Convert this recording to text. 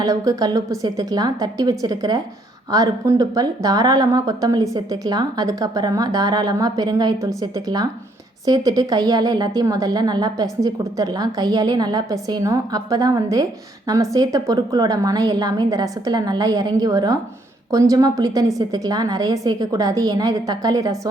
அளவுக்கு கல்லுப்பு சேர்த்துக்கலாம். தட்டி வச்சிருக்கிற 6 பூண்டு பல், தாராளமாக கொத்தமல்லி சேர்த்துக்கலாம். அதுக்கப்புறமா தாராளமாக பெருங்காயத்தூள் சேர்த்துக்கலாம். சேர்த்துட்டு கையால் எல்லாத்தையும் முதல்ல நல்லா பிசைஞ்சு கொடுத்துடலாம். கையாலே நல்லா பிசையணும். அப்போ தான் வந்து நம்ம சேர்த்த பொருட்களோட மணம் எல்லாமே இந்த ரசத்தில் நல்லா இறங்கி வரும். கொஞ்சமாக புளித்தண்ணி சேர்த்துக்கலாம். நிறைய சேர்க்கக்கூடாது, ஏன்னா இது தக்காளி ரசம்.